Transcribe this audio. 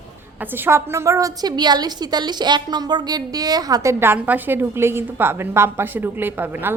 আচ্ছা, shop number হচ্ছে 42-43, 1 নম্বর gate দিয়ে হাতের ডান পাশে ঢুকলেই কিন্তু পাবেন, বাম পাশে ঢুকলেই পাবেন।